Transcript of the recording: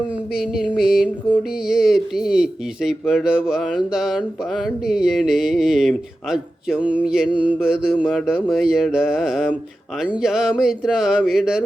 கொம்பினில் மீன் கொடியேற்றி இசைப்பட வாழ்ந்தான் பாண்டியனே. அச்சம் என்பது மடமையடா, அஞ்சாமை திராவிடர்.